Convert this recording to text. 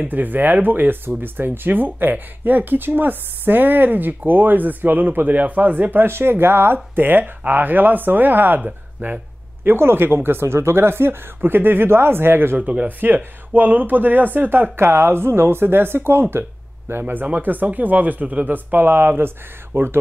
Entre verbo e substantivo é. E aqui tinha uma série de coisas que o aluno poderia fazer para chegar até a relação errada, né? Eu coloquei como questão de ortografia porque, devido às regras de ortografia, o aluno poderia acertar caso não se desse conta, né? Mas é uma questão que envolve a estrutura das palavras,